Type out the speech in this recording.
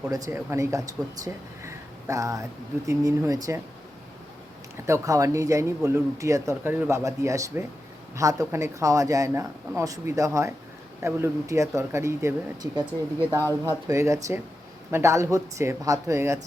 করেছে, ওখানেই কাজ করছে। তা 2-3 দিন হয়েছে, তাও খাবার নিয়ে যায়নি, বললো রুটি আর তরকারি ওর বাবা দিয়ে আসবে। ভাত ওখানে খাওয়া যায় না, কোনো অসুবিধা হয়, তাই বললো রুটি আর তরকারিই দেবে। ঠিক আছে, এদিকে ডাল ভাত হয়ে গেছে, মানে ডাল হচ্ছে, ভাত হয়ে গেছে।